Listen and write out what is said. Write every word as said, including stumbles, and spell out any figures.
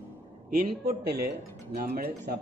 ഇൻപുട്ടിൽ നമ്മൾ.